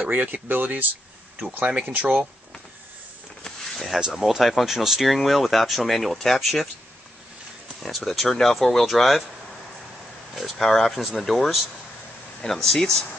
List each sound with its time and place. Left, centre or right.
0.1 s speech: right
1.9 s speech: right
3.4 s a sound: centre
4.1 s speech: centre
7.8 s speech: centre
10.3 s speech: centre